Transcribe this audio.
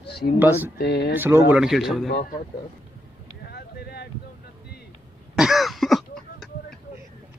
بس سلو بولاں نہیں کھیڈ سکدے۔